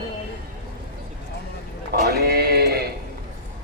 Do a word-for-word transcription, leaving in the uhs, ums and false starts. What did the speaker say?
आणि.